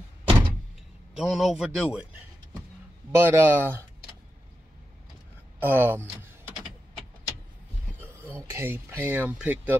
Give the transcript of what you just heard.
Don't overdo it. But okay, Pam picked up